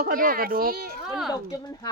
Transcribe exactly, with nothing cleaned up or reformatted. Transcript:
คาโดกระดก มันดกจนมันหัก